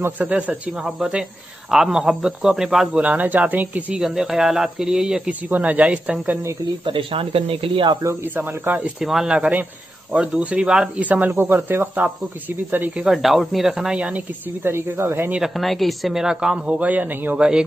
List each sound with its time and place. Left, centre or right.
0.2 s speech: centre
2.9 s speech: right
4.0 s speech: centre
5.5 s speech: right
8.0 s speech: right
8.4 s speech: right
9.0 s speech: centre
11.1 s speech: right
13.0 s speech: centre
14.6 s speech: right
15.4 s speech: centre; by 17.4 s right
17.4 s speech: centre